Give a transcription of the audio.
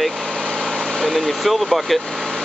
And then you fill the bucket.